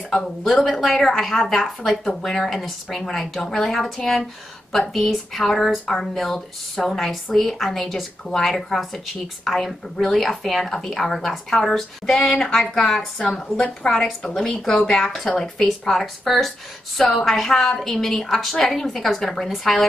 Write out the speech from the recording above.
A little bit lighter. I have that for like the winter and the spring when I don't really have a tan, but these powders are milled so nicely and they just glide across the cheeks. I am really a fan of the Hourglass powders. Then I've got some lip products, but let me go back to like face products first. So I have a mini, actually I didn't even think I was going to bring this highlighter.